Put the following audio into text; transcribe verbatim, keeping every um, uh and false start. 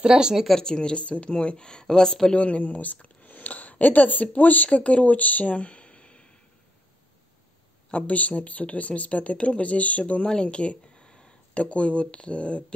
Страшные картины рисует мой воспаленный мозг. Это цепочка, короче. Обычная пятьсот восемьдесят пятой пробы. Здесь еще был маленький такой вот.